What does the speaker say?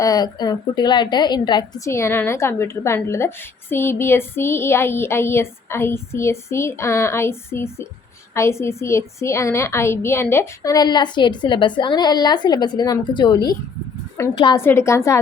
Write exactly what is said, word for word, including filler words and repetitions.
കുട്ടികളായിട്ട് ഇൻട്രാക്ട് ചെയ്യാനാണ് കമ്പ്യൂട്ടർ പറഞ്ഞിട്ടുള്ളത്. C B S E, I I S I C S C, I C C I C C H C, അങ്ങനെ I B and അങ്ങനെ എല്ലാ state syllabus, അങ്ങനെ എല്ലാ സിലബസിലും നമുക്ക് ജോലി ക്ലാസ് എടുക്കാൻ സാധിക്കും.